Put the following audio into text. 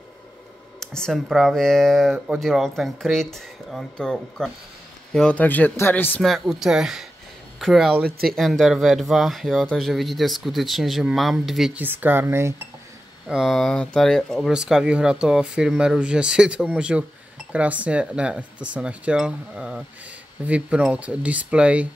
Jsem právě udělal ten kryt, on to ukáže. Jo, takže tady jsme u té Creality Ender V2, jo, takže vidíte skutečně, že mám dvě tiskárny. Tady je obrovská výhoda toho firmwareu, že si to můžu krásně, ne, to jsem nechtěl, vypnout display.